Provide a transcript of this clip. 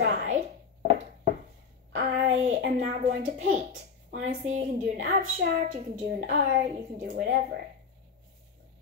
Dried. I am now going to paint. Honestly, you can do an abstract, you can do an art, you can do whatever.